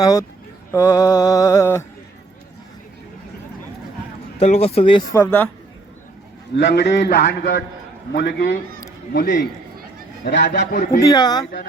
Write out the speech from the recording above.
आहोत तालुकास्तरीय स्पर्धा. लंगडी लहान गट मुलगी मुली राजापूर कुठे शाळा?